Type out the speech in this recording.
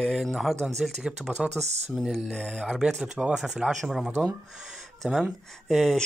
النهارده نزلت جبت بطاطس من العربيات اللي بتبقى واقفة في العاشر من رمضان، تمام.